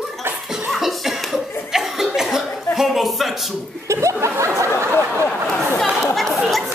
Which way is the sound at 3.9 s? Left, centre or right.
Right.